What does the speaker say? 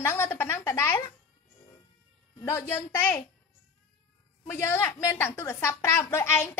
ណឹងនៅតែប៉ុណ្ណឹងដដែលដូចយើងទេមកយើងមានទាំងទូរស័ព្ទប្រើដូចឯង។